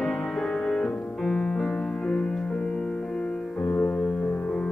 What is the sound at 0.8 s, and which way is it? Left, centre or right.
Music, left.